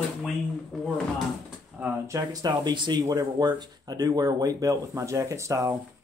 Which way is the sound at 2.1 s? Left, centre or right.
Right.